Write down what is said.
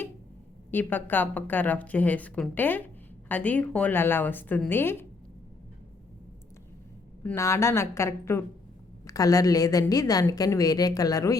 ఈ పక్క ఆ పక్క రఫ్ చేసేసుకుంటే అది హోల్ అలా వస్తుంది. నాడ నాకు కరెక్ట్ కలర్ లేదండి, దానికని వేరే కలరు.